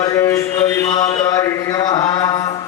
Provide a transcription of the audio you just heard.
ರಾಜೇಶ್ವರಿ ಮಾತಾಯಿ ನಮಃ.